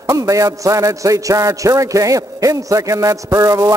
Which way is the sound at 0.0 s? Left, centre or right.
Right.